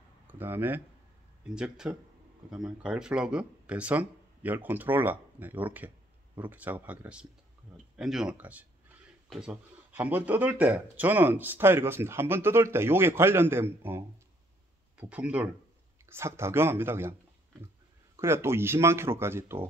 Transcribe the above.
그 다음에 인젝트, 그 다음에 가열 플러그, 배선, 열 컨트롤러, 네, 요렇게 작업하기로 했습니다. 그래가지고 엔진오일까지. 그래서 한번 뜯을 때, 저는 스타일이 그렇습니다. 한번 뜯을 때 요게 관련된 부품들 싹 다 교환합니다. 그냥. 그래야 또 20만 킬로까지 또.